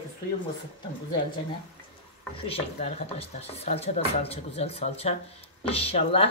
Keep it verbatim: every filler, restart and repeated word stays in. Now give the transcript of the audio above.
Suyumu ısıttım güzelce ne. Şu şekilde arkadaşlar. Salça da salça, güzel salça. İnşallah.